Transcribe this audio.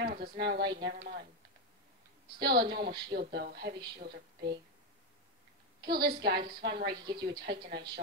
It's not light, never mind. Still a normal shield, though. Heavy shields are big. Kill this guy, because if I'm right, he gives you a Titanite.